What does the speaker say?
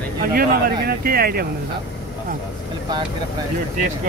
यो नगरिकन केही आइडिया हुँदैन। अहिले पाहाडतिर प्रायः। यो टेस्ट।